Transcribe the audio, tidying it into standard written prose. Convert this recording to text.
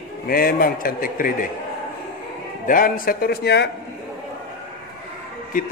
Memang cantik 3D. Dan seterusnya kita